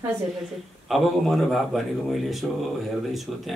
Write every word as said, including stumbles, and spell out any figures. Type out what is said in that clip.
हजुर हजुर। अबको मनोभाव भनेको मैले यसो हेर्दैछु त्यहाँ।